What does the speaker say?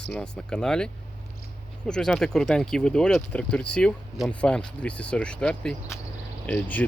У нас на каналі. Хочу зняти коротенький відеогляд тракторців Dongfeng 244.